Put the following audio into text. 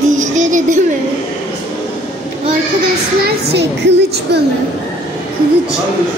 Dişleri değil mi? Arkadaşlar şey kılıç balığı. Kılıç.